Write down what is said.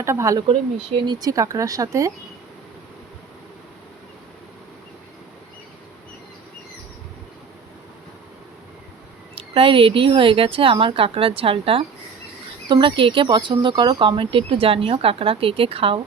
ভালো করে মিশিয়ে নিচ্ছি কাঁকড়ার সাথে। প্রায় রেডি হয়ে গেছে আমার কাঁকড়ার ঝালটা। তোমরা কে কে পছন্দ করো কমেন্টে একটু জানিও, কাঁকড়া কে কে খাও।